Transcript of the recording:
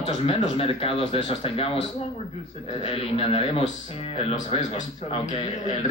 Cuantos menos mercados de esos tengamos, eliminaremos los riesgos, aunque el